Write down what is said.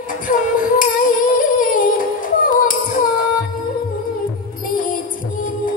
ทำให้ พวกชน ติชิน